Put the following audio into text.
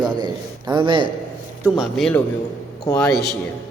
သွားခဲ့တယ်ဒါပေမဲ့သူ့မှာမင်းလိုမျိုးခွန်အားတွေရှိတယ်။